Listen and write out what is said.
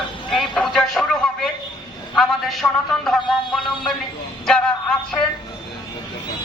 এই পূজা শুরু হবে। আমাদের সনাতন ধর্মাবলম্বী যারা আছেন।